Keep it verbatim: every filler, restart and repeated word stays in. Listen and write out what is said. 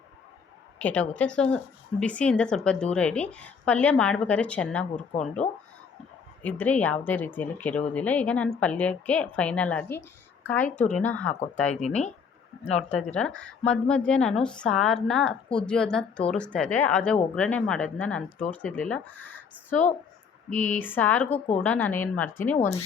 ಕೆಟ್ಟೋಗುತ್ತೆ. So ಬಿಸಿಯಿಂದ ಸ್ವಲ್ಪ ದೂರ ಇಡಿ. ಪಲ್ಯ ಮಾಡ್ಬೇಕಾದ್ರೆ ಚೆನ್ನಾಗಿ ಹುರ್ಕೊಂಡು ಇದ್ದರೆ ಯಾವುದೇ ರೀತಿಯಲ್ಲಿ ಕೆಡುವುದಿಲ್ಲ. ಈಗ ನಾನು ಪಲ್ಯಕ್ಕೆ ಫೈನಲಾಗಿ ಕಾಯಿ ತುರಿನ ಹಾಕೋತಾ ಇದ್ದೀನಿ. ನೋಡ್ತಾ ಇದ್ದೀರಲ್ಲ, ಮಧ್ಯ ಮಧ್ಯೆ ನಾನು ಸಾರನ್ನ ಕುದಿಯೋದನ್ನ ತೋರಿಸ್ತಾ ಇದ್ದೆ, ಆದರೆ ಒಗ್ಗರಣೆ ಮಾಡೋದನ್ನ ನಾನು ತೋರಿಸಿರ್ಲಿಲ್ಲ. ಸೊ ಈ ಸಾರಿಗೂ ಕೂಡ ನಾನು ಏನು ಮಾಡ್ತೀನಿ, ಒಂದು.